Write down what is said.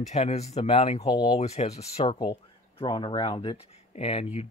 Antennas, the mounting hole always has a circle drawn around it, and you